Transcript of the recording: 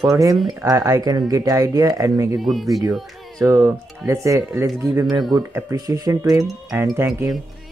For him, I can get idea and make a good video. So let's give him a good appreciation to him and thank him.